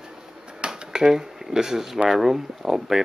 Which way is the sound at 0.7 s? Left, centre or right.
Centre.